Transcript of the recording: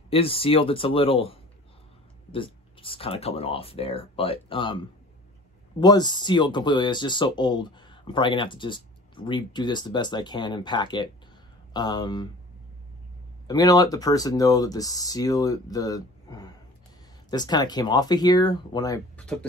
Is sealed. It's a little, this is kind of coming off there, but was sealed completely. It's just so old. I'm probably gonna have to just redo this the best I can and pack it. I'm gonna let the person know that the seal, this kind of came off of here when I took the